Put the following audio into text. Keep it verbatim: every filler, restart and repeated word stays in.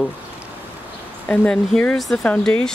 And then here's the foundation.